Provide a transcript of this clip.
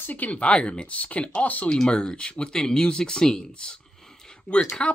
Environments can also emerge within music scenes, where